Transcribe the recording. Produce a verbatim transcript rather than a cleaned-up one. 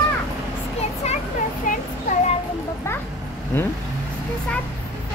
इसके साथ मैं फ्रेंड्स करा लूँ बाबा। हम्म। इसके साथ।